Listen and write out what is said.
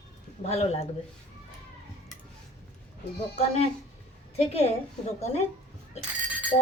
ভালো লাগবে। দোকানে থেকে দোকানে।